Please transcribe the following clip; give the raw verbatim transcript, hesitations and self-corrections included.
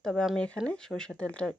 তবে আমি এখানে সরিষার তেলটা।